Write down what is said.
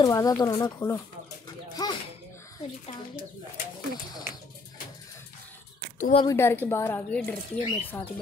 दरवाज़ा तो ना खोलो। तू अभी डर के बाहर आ गई, डरती है मेरे साथ।